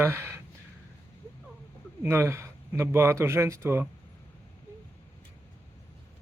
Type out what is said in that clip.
На багатоженство.